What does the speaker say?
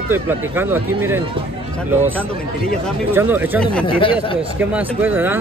Y platicando aquí, miren. Echando mentirillas, amigos. Echando mentirillas, pues, ¿qué más, pues, verdad?